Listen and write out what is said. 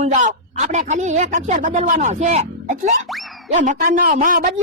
મૂંઝાવ, આપણે ખાલી એક અક્ષર બદલવાનો છે. એટલે? એ મકાનનો મ બદલી.